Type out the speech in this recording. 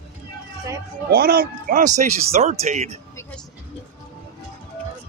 Why not say she's 13? Because.